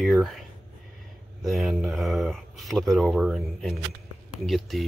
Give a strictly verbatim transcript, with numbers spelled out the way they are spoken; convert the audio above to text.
Here, then uh, flip it over and, and get the